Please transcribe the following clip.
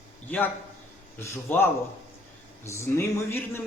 Як жваво, з неймовірним.